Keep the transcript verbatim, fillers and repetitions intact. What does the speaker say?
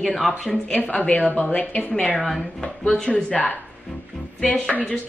Options if available. Like if meron, we'll choose that. Fish, we just